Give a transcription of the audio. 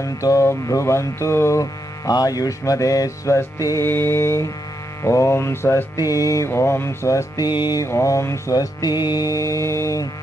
ब्रुवन्तु आयुष्मते स्वस्ति। ॐ स्वस्ति, ॐ स्वस्ति, ॐ स्वस्ति।